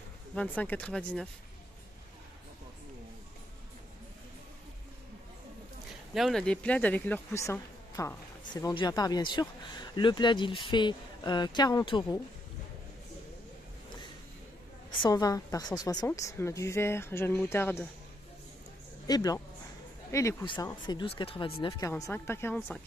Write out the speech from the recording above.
25,99. Là, on a des plaids avec leurs coussins. Enfin, c'est vendu à part, bien sûr. Le plaid, il fait 40 euros. 120 par 160. On a du vert, jaune moutarde et blanc. Et les coussins, c'est 12,99, 45 par 45.